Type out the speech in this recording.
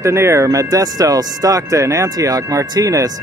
Denair, Modesto, Stockton, Antioch, Martinez,